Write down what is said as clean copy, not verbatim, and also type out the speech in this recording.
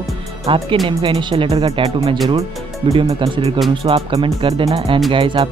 आपके नेम का initial letter का टैटू मैं ज़रूर वीडियो में कंसिडर करूँ। सो आप कमेंट कर देना। एंड गाइस आप।